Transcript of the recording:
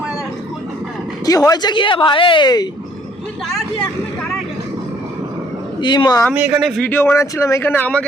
কি হয়েছে কি ভাই? ইমা, আমি এখানে ভিডিও বানাচ্ছিলাম, এখানে আমাকে।